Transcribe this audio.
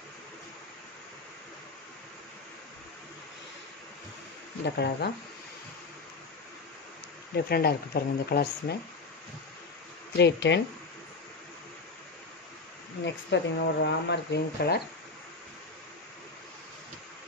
இந்த கலர் தான் டிஃப்ரெண்ட்டாக இருக்குது பாருங்கள். இந்த கலர்ஸுமே 310. நெக்ஸ்ட் பார்த்தீங்கன்னா ஒரு ராமர் க்ரீன் கலர்.